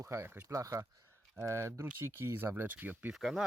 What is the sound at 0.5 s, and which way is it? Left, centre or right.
Speech, right.